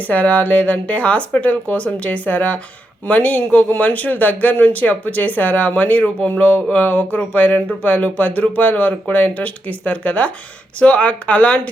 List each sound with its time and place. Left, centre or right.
0.0 s speech: left